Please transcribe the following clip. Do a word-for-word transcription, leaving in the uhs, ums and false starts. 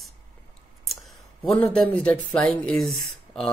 One of them is that flying is uh,